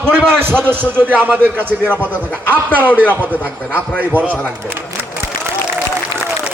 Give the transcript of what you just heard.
পরিবারের সদস্য যদি আমাদের কাছে নিরাপদে থাকে, আপনারাও নিরাপদে থাকবেন, আপনারা এই ভরসা রাখবেন।